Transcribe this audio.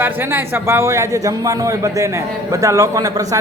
છે ને, સભા હોય, આજે જમવાનું હોય બધેને, બધા લોકોને પ્રસાદ.